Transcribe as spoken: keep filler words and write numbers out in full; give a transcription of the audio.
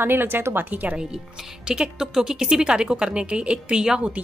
आने लग जाए तो बात ही क्या रहेगी, ठीक है। तो क्योंकि किसी भी कार्य को करने की एक क्रिया होती।